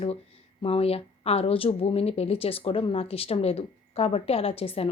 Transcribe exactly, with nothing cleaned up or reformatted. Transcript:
మామయ్య, ఆ రోజు భూమిని పెళ్లి చేసుకోవడం నాకు ఇష్టం లేదు కాబట్టి అలా చేశాను.